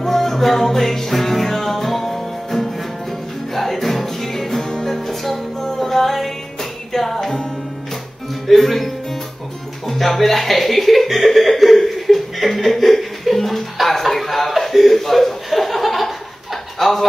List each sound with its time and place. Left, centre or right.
0.0 s music: centre
4.8 s music: centre
8.5 s music: centre
9.8 s chuckle: centre
16.7 s a sound: centre